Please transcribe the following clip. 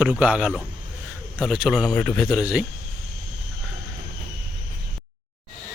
কতটুকু আগালো। তাহলে চলুন আমরা একটু ভেতরে যাই।